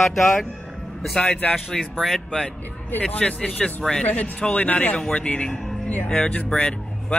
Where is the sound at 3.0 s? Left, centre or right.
Left.